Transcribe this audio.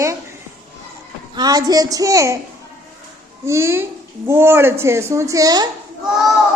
આ જે છે એ ગોળ છે. શું છે?